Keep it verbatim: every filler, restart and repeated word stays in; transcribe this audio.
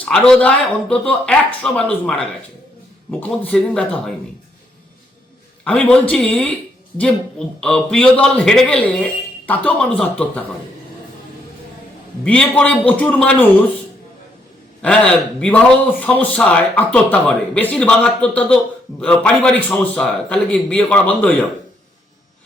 সারদায় অন্তত একশো মানুষ মারা গেছে, মুখ্যমন্ত্রী সেদিন ব্যথা হয়নি। আমি বলছি যে আহ, প্রিয় দল হেরে গেলে তাতেও মানুষ আত্মহত্যা করে। বিয়ে করে প্রচুর মানুষ হ্যাঁ বিবাহ সমস্যায় আত্মহত্যা করে। বেশিরভাগ আত্মহত্যা তো আহ, পারিবারিক সমস্যা হয়। তাহলে কি বিয়ে করা বন্ধ হয়ে যাবে?